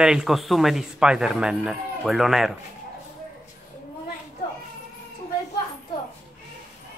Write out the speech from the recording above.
Il costume di Spider-Man, quello nero. Il momento super quanto.